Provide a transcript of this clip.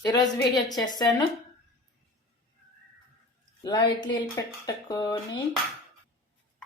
ఈరోజు వీడియో చేశాను. ఇలా ఇడ్లీలు పెట్టుకొని.